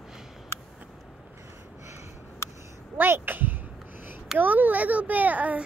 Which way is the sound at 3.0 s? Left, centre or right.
Right.